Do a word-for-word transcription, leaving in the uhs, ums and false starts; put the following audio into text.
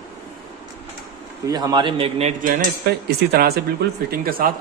तो ये हमारे मैग्नेट जो है ना इस पर इसी तरह से बिल्कुल फिटिंग के साथ।